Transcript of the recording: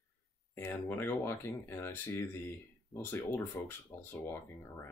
And when I go walking and I see the mostly older folks also walking around,